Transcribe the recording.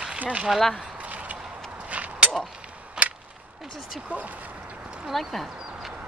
Yeah, voila. Cool. It's just too cool. I like that.